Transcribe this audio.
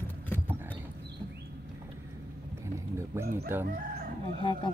Đây. Cái này được bấy nhiêu tôm. Hai con.